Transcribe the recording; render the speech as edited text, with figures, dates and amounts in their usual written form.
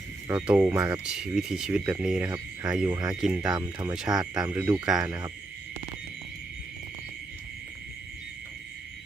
เราโตมากับวิถีชีวิตแบบนี้นะครับ หาอยู่หากินตามธรรมชาติตามฤดูกาลนะครับ